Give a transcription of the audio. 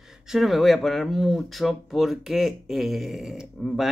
Yo no me voy a poner mucho porque va.